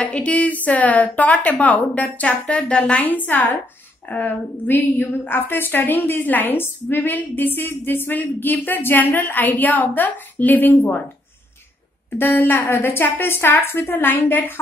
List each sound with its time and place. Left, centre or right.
0.0 s a woman's voice: left
12.2 s a woman's voice: left